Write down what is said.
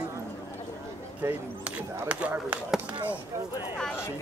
Caden, without a driver's license, she